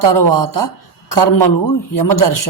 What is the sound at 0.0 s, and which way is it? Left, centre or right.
Speech, left.